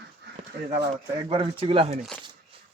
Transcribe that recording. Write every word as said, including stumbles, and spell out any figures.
এই জ্বালা বাচ্চা একবার বিচ্ছিগুলা হয়নি।